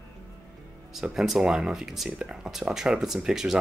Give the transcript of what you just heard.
So pencil line, I don't know if you can see it there. I'll try to put some pictures